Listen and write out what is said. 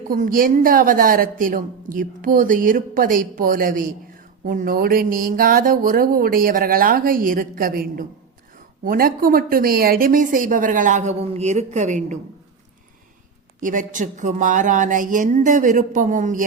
எந்த அவதாரத்திலும் இப்போது இருப்பதைப் போலவே உன்னோடு நீங்காத உறவு உடையவர்களாக இருக்க வேண்டும். உனக்கு மட்டுமே அடிமை செய்பவர்களாகவும் இருக்க வேண்டும். இவற்றுக்கு மாறான எந்த விருப்பமும்.